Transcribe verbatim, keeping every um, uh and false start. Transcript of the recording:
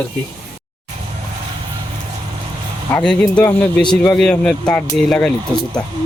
আর কি। আগে কিন্তু আপনার বেশিরভাগই আপনার তার দিয়ে লাগাই নিত জুতা।